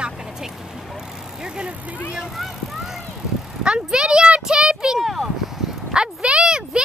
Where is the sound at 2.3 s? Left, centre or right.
Centre.